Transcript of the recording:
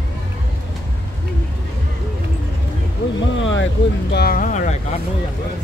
อุ้ยไม่ อุ้ยบา รายการโน้นอย่างเดียว